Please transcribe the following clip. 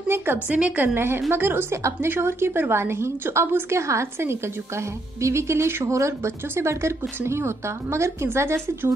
अपने कब्जे में करना है, मगर उसे अपने शोहर की परवाह नहीं जो अब उसके हाथ से निकल चुका है। बीवी के लिए शोहर और बच्चों से बढ़कर कुछ नहीं होता, मगर किंजा जैसे झूठ।